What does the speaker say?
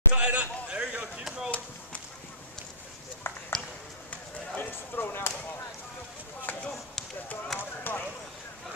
There you go. Keep rolling. Finish the throw now.